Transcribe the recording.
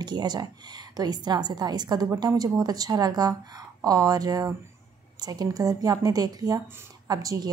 किया जाए, तो इस तरह से था। इसका दुपट्टा मुझे बहुत अच्छा लगा और सेकंड कलर भी आपने देख लिया। अब जी ये।